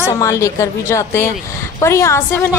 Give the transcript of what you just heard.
सामान लेकर भी जाते हैं। पर यहाँ से मैंने।